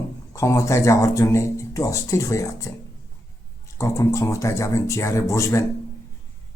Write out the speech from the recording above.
ক্ষমতায় যাওয়ার জন্যে একটু অস্থির হয়ে আছেন, কখন ক্ষমতায় যাবেন, চেয়ারে বসবেন।